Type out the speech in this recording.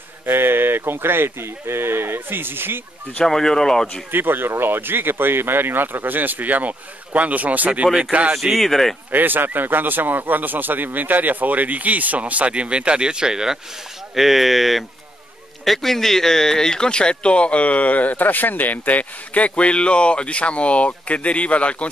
Concreti, fisici. Diciamo gli orologi. Tipo gli orologi, che poi magari in un'altra occasione spieghiamo quando sono stati tipo inventati. Le clessidre. Esattamente, quando sono stati inventati, a favore di chi sono stati inventati, eccetera. E quindi il concetto trascendente, che è quello, diciamo, che deriva dal concetto